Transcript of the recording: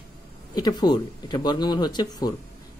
এটা 4, এটা বর্গমূল হচ্ছে 4।